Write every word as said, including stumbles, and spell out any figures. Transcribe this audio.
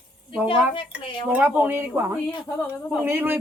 บอกว่า บอกว่าพรุ่งนี้ดีกว่า พรุ่งนี้เขาบอกว่า พรุ่งนี้ลุย